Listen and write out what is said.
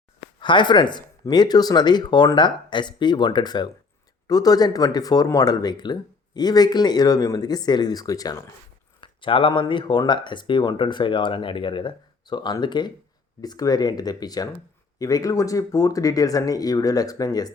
Hi friends, మీరు చూస్తున్నది Honda SP 125 2024 model vehicle. ఈ వెహికల్ని ఈరోజు మీ ముందుకి సేల్కి తీసుకొచ్చాను. చాలామంది హోండా SP 125 కావాలని అడిగారు కదా, సో అందుకే డిస్క్ వేరియంట్ తెప్పించాను. ఈ వెహికల్ గురించి పూర్తి డీటెయిల్స్ అన్ని ఈ వీడియోలో ఎక్స్ప్లెయిన్ చేస్తాను.